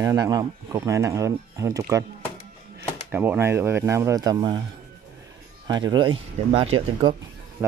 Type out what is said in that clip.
Nó nặng lắm, cục này nặng hơn chục cân. Cả bộ này gửi về Việt Nam rồi tầm 2,5 triệu đến 3 triệu tiền cước.